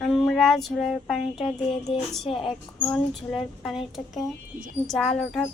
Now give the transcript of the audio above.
আমরা ঝোলের পানিটা দিয়ে দিয়েছি। এখন ঝোলের পানিটাকে জাল ওঠা।